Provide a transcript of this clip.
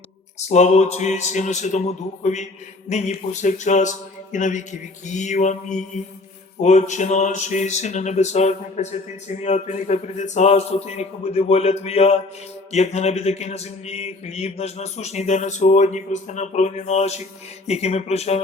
Слава Отцю і Сину, Святому Духові, нині повсякчас і на віки віків. Амінь. Отче наш, що єси на небесах, нехай святиться ім'я Твоє, нехай прийде царство Твоє, нехай буде воля Твоя, як на небі, так і на землі. Хліб наш насущний дай нам сьогодні, прости нам провини наші, які ми прощаємо.